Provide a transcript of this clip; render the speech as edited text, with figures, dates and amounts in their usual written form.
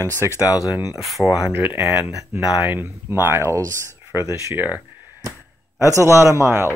6,409 miles for this year. That's a lot of miles.